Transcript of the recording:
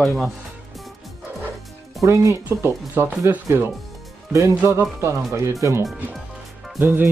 います。これにちょっと雑ですけど、レンズアダプターなんか入れても全然。